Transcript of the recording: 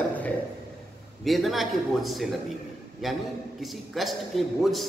है वेदना के बोझ से लदी हुई, यानी किसी कष्ट के बोझ।